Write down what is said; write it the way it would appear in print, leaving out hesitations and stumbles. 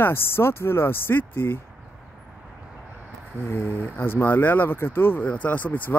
לעשות ולא עשיתי, אז מעלה עליו הכתוב, רצה לעשות מצווה.